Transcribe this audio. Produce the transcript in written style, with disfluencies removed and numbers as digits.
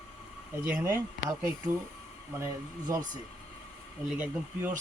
এই যে এখানে হালকা একটু মানে জ্বলছে, এর লিগে একদম পিওর।